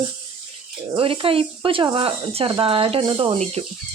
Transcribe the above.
ഒരു കയ്പ്പ് ചൊവ ചെറുതായിട്ടൊന്ന് തോന്നിക്കും.